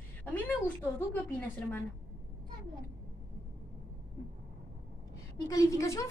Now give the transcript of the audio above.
A mí me gustó. ¿Tú qué opinas, hermana? Está bien. Mi calificación.